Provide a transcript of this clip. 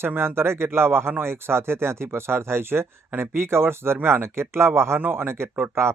સમયાંતરે કેટલા વાહનો એકસાથે ત્યાંથી પસાર થાય છે અને પીક અવર્સ દરમિયાન કેટલા વાહનો અને કેટલો ટ્રાફિક.